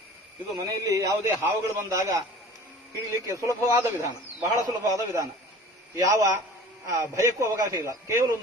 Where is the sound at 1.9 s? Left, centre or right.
Right.